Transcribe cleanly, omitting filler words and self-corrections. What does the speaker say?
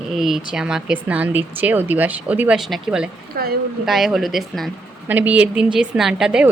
এই যে আমাকে স্নান দিচ্ছে, অধিবাস, অধিবাস না কি বলে, গায়ে হলুদের স্নান, মানে বিয়ের দিন যে স্নানটা দেয়।